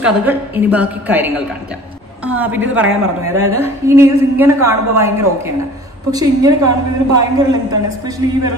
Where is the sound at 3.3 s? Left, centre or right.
Right.